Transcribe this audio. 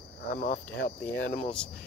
I'm off to help the animals.